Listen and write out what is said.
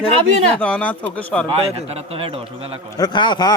খাবি না। তো না তোকে সরম। ভাই, হেতারা তো হেড অসুখ কয়। খা খা।